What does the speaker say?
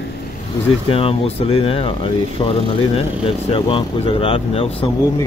Inclusive tem uma moça ali, né? Ali chorando ali, né? Deve ser alguma coisa grave, né? O SAMU.